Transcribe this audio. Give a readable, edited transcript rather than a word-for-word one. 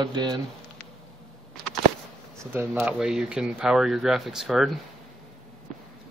Plugged in. So then that way you can power your graphics card.